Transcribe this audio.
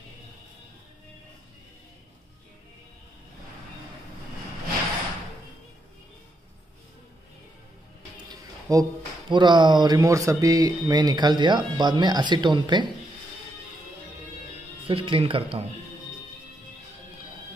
वो पूरा रिमोट सभी मैं निकाल दिया, बाद में एसीटोन पे फिर क्लीन करता हूँ।